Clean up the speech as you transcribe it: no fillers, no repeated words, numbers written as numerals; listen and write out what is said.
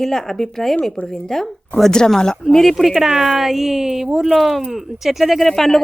మహిళ అభిప్రాయం ఇప్పుడు విందాం. వజ్రమాల. మీరు ఇప్పుడు ఇక్కడ ఈ ఊర్లో చెట్ల దగ్గర పండ్లు.